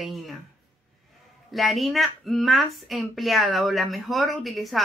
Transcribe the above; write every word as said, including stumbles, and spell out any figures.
La harina más empleada o la mejor utilizada.